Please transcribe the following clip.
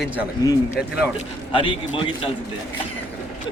కత్తిలో హరికి భోగించాల్సిందే.